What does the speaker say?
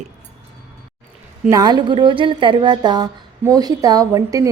4 రోజుల తర్వాత మోహిత ఒంటి.